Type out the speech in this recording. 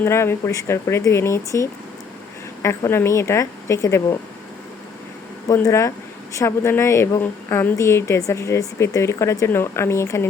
আমি পরিষ্কার করে ধুয়ে নিয়েছি। এখন আমি এটা রেখে দেব। বন্ধুরা, সাবুদানা এবং আম দিয়ে ডেজার্ট রেসিপি তৈরি করার জন্য আমি এখানে